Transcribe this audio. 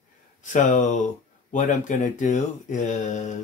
So what I'm going to do is